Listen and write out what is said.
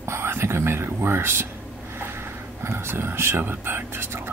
Oh, I think I made it worse. So shove it back just a little.